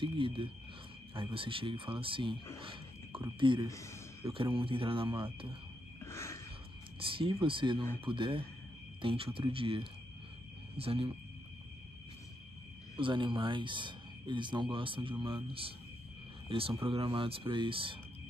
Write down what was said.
Seguida. Aí você chega e fala assim: Curupira, eu quero muito entrar na mata. Se você não puder, tente outro dia. Os animais, eles não gostam de humanos. Eles são programados para isso.